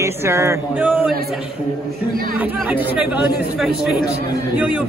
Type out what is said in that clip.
Sir. No, I don't know how to describe it other than it was very strange yo-yo.